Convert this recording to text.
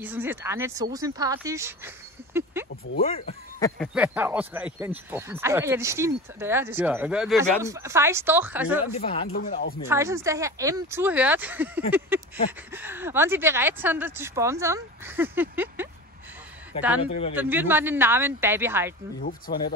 Ist uns jetzt auch nicht so sympathisch. Obwohl, wenn er ausreichend sponsert. Ah, ja, das stimmt. Ja, das Ja, wir also, falls doch, also wir werden die Verhandlungen aufnehmen. Falls uns der Herr M. zuhört, wenn Sie bereit sind, das zu sponsern, dann wird man den Namen beibehalten. Ich hoffe zwar nicht,